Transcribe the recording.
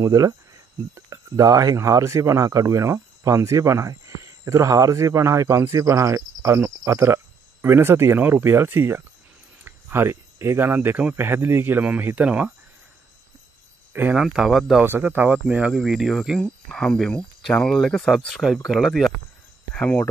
මුදල 1000න් 450ක් අඩු වෙනවා 550යි. එතකොට 450යි 550යි අතර වෙනස තියෙනවා රුපියල් 100ක්. හරි. ඒ ගණන් දෙකම පැහැදිලි කියලා මම හිතනවා. එහෙනම් තවත් දවසක තවත් මේ වගේ වීඩියෝ එකකින් හම්බෙමු. channel එක subscribe කරලා තියාගන්න. හැමෝටම.